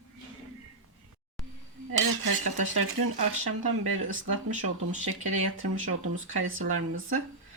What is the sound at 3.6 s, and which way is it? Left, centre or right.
Speech, right.